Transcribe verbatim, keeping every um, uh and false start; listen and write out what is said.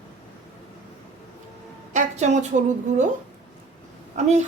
এক চামচ হলুদ গুঁড়ো। আমি।